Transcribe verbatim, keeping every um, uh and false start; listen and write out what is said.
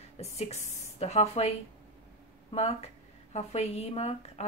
the six, the halfway mark, halfway year mark.